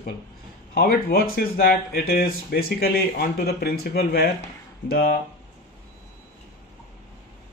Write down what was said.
How it works is that it is basically onto the principle where the